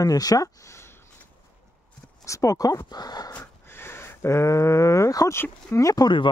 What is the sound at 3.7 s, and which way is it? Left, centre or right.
Speech, left.